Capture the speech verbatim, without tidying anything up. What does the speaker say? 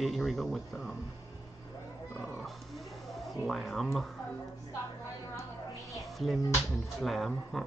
Here we go with um, uh, Flam. Flim and Flam. Huh.